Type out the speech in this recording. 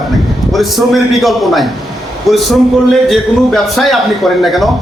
আপনাকে। পরিশ্রমের বিকল্প নাই। পরিশ্রম করলে যে কোনো ব্যবসায় আপনি করেন না কেন।